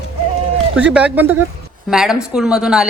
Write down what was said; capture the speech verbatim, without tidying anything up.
तुझी बॅग बंद कर. मॅडम स्कूलमधून आले.